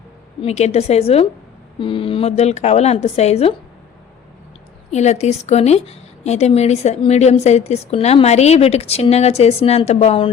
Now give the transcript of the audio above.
మీకు ఎంత సైజు ముద్దలు కావాలో అంత సైజు ఇలా తీసుకొని అయితే మీడియం సైజు తీసుకున్నా. మరీ వీటికి చిన్నగా చేసిన అంత బాగుండదు.